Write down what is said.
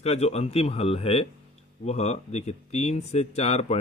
का जो अंतिम हल है वह देखिए 3 से 4.